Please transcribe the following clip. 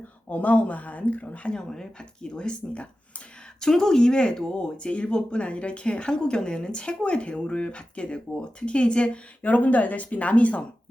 어마어마한 그런 환영을 받기도 했습니다. 중국 이외에도 이제 일본뿐 아니라 이렇게 한국 연예인은 최고의 대우를 받게 되고, 특히 이제 여러분도 알다시피 남이섬.